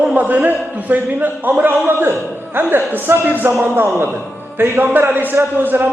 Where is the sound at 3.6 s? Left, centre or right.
Right.